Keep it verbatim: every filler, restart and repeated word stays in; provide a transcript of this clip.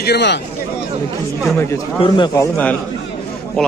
Yigirma. O'n ikki yigirmaga chiqdi. Ko'rinmay qoldi, mayli.